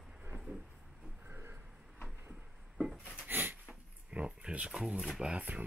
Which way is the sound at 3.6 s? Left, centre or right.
Right.